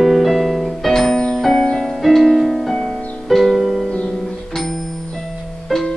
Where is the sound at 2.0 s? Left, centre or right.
Centre.